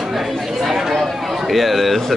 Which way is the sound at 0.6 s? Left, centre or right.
Centre.